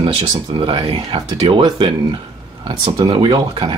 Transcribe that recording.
And that's just something that I have to deal with, and that's something that we all kind of